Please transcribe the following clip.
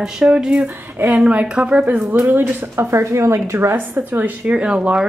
I showed you, and my cover up is literally just a Forever 21 like dress that's really sheer in a large.